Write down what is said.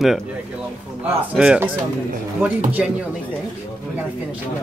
Yeah. Alright, this one. What do you genuinely think we're going to finish the